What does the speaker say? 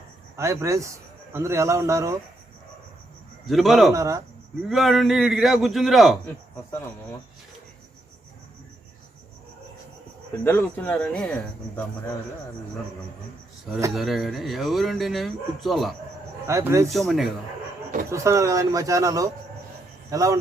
Hi friends, అందరూ ఎలా ఉన్నారు? జులుబాలు. బాగున్నారా? నువ్వే నుండి ఇక్కడికి రా, కూర్చుందిరా. వస్తాను మామ. పెద్దలు కూర్చున్నారని మర్యాదగా. సరే సరే, కానీ ఎవరుండి నేను కూర్చోవాలా? హాయ్ ఫ్రెండ్స్, కూర్చోమనే కదా. చూస్తున్నారు కదండి మా ఛానల్ ఎలా.